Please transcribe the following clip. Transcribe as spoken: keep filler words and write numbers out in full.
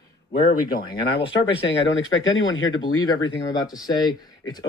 Where are we going? And I will start by saying I don't expect anyone here to believe everything I'm about to say. It's